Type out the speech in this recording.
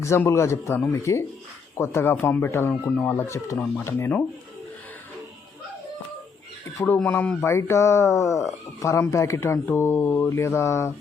ఎగ్జాంపుల్గా చెప్తాను మీకు, కొత్తగా ఫామ్ పెట్టాలనుకున్న వాళ్ళకి చెప్తున్నాను అనమాట నేను. ఇప్పుడు మనం బయట పరం ప్యాకెట్ అంటూ లేదా.